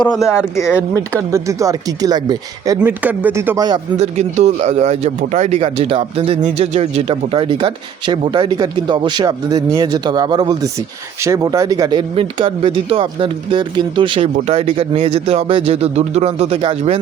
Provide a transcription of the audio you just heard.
হলে আর কি admit card ব্যতীত আর কী কী লাগবে? অ্যাডমিট কার্ড ব্যতীত ভাই আপনাদের কিন্তু যে voter ID card, যেটা আপনাদের নিজের যেটা voter ID card, সেই voter ID card কিন্তু অবশ্যই আপনাদের নিয়ে যেতে হবে। আবারও বলতেছি, সেই voter ID card, admit card ব্যতীত আপনাদের কিন্তু সেই voter ID card নিয়ে যেতে হবে, যেহেতু দূর দূরান্ত থেকে আসবেন।